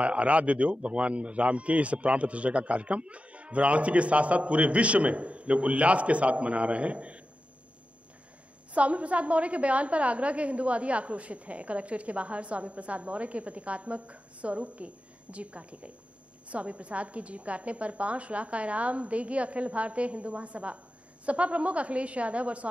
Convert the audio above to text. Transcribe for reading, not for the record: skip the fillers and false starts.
आराध्य देव भगवान राम के इस प्राण प्रतिष्ठा का कार्यक्रम वाराणसी के साथ साथ पूरे विश्व में लोग उल्लास के साथ मना रहे हैं। स्वामी प्रसाद मौर्य के बयान पर आगरा के हिंदूवादी आक्रोशित हैं। कलेक्ट्रेट के बाहर स्वामी प्रसाद मौर्य के प्रतीकात्मक स्वरूप की जीभ काटी गई। स्वामी प्रसाद की जीभ काटने पर 5 लाख का इनाम देगी अखिल भारतीय हिंदू महासभा। सपा प्रमुख अखिलेश यादव और